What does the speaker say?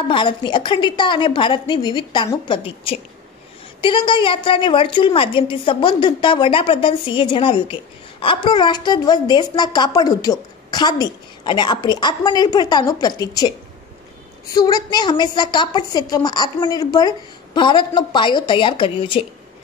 ભારતની અખંડિતતા અને ભારતની વિવિધતાનું પ્રતીક છે. તિરંગા યાત્રાને વર્ચ્યુઅલ માધ્યમથી સંબોધતા વડાપ્રધાન સિંહે જણાવ્યું કે આપણો રાષ્ટ્રધ્વજ દેશના કાપડ ઉદ્યોગ, ખાદી અને આપણી આત્મનિર્ભરતાનું પ્રતીક છે. સુરતને હંમેશા કાપડ ક્ષેત્રમાં આત્મનિર્ભર ભારતનો પાયો તૈયાર કર્યો છે.